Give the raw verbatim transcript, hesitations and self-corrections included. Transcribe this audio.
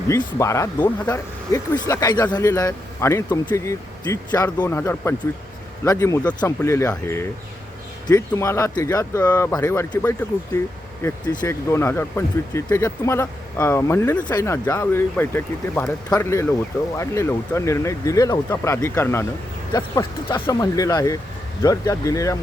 वीस बारा दोन हजार एकवीसला कायदा झालेला आहे आणि तुमची जी तीस चार दोन हजार पंचवीसला जी मुदत संपलेली आहे, ते तुम्हाला त्याच्यात अ, भाडेवाढीची बैठक होती एकतीस एक दोन हजार पंचवीसची, त्याच्यात तुम्हाला अ, म्हणलेलंच आहे ना, ज्यावेळी बैठकीत ते भाडं ठरलेलं होतं, वाढलेलं होतं, निर्णय दिलेला होता प्राधिकरणानं, त्यात स्पष्टच असं म्हणलेलं आहे, जर त्या दिलेल्या.